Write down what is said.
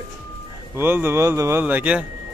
Bo'ldi, bo'ldi, bo'ldi, aka.